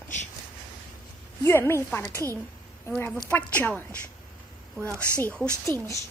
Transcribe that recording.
You and me find a team, and we have a fight challenge. We'll see whose team is